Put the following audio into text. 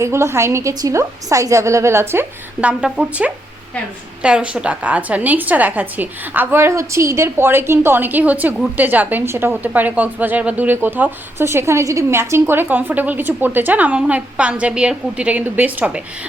এগুলো হাইনেকে ছিল, size available আছে, দামটা পড়ছে 1300 টাকা। আচ্ছা, নেক্সটটা দেখাচ্ছি। আবার হচ্ছে ঈদের পরে কিন্তু অনেকেই হচ্ছে ঘুরতে যাবেন, সেটা হতে পারে কক্সবাজার বা দূরে কোথাও। তো সেখানে যদি ম্যাচিং করে কমফোর্টেবল কিছু পরতে চান, আমার মনে হয় পাঞ্জাবি আর কুর্তিটা কিন্তু বেস্ট হবে।